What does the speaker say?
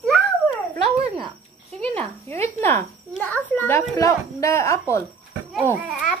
Flower. Flower nga. Sige na. You eat na. No flower. The apple. Oh.